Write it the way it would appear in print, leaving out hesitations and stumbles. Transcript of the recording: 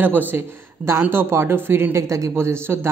వస్తాయి. దాంతోపాటు feed intake తగ్గిపోతుంది. సో.